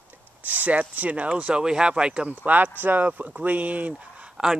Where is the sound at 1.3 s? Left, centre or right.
Right.